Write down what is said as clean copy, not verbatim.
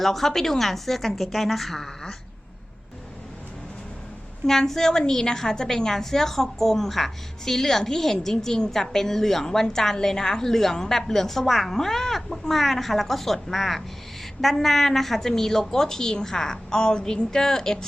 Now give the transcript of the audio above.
เราเข้าไปดูงานเสื้อกันใกล้ๆนะคะ งานเสื้อวันนี้นะคะ จะเป็นงานเสื้อคอกลมค่ะ สีเหลืองที่เห็นจริง ๆ จะเป็นเหลืองวันจันทร์เลยนะคะ เหลืองแบบเหลืองสว่างมากมากๆนะคะ แล้วก็สดมาก ด้านหน้านะคะจะมีโลโก้ทีมค่ะ All Drinker.